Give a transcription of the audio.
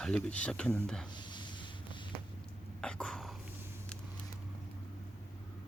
달리기 시작했는데, 아이고.